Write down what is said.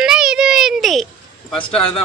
இது ఉంది. ஃபர்ஸ்ட் அதுதான்.